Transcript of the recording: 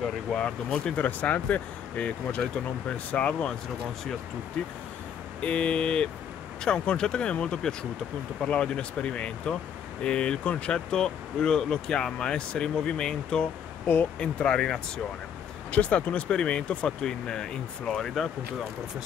Al riguardo, molto interessante e come ho già detto non pensavo, anzi lo consiglio a tutti. E c'è un concetto che mi è molto piaciuto, appunto parlava di un esperimento e il concetto lui lo chiama essere in movimento o entrare in azione. C'è stato un esperimento fatto in Florida, appunto da un professore.